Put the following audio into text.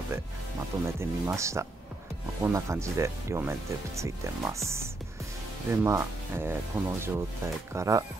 でまとめてみました。こんな感じで両面テープついてます。で、この状態から。